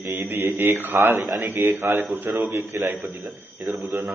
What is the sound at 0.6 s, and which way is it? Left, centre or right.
Speech, right.